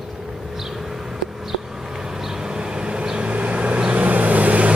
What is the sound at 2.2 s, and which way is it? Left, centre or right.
Vehicle, centre.